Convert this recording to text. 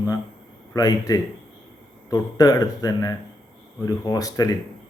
Flight തൊട്ട് അടുത്ത് തന്നെ ഒരു ഹോസ്റ്റലിൽ.